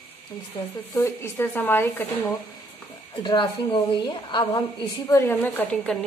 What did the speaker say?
इस तरह से। तो इस तरह से हमारी कटिंग हो, ड्राफ्टिंग हो गई है। अब हम इसी पर ही हमें कटिंग करनी।